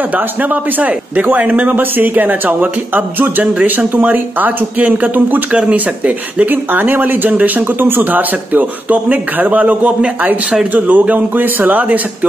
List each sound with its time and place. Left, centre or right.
0.0 s a man's voice: right